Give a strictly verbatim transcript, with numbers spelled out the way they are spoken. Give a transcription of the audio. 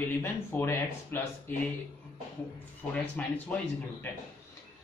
Eleven four x plus a four x minus y is equal to ten.